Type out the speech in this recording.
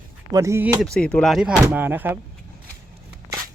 วันที่ 24 ตุลาที่ผ่านมานะครับ